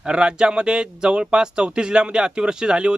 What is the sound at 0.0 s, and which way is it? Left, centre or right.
Speech, right.